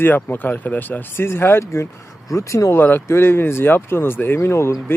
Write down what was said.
Yapmak arkadaşlar. Siz her gün rutin olarak görevinizi yaptığınızda emin olun.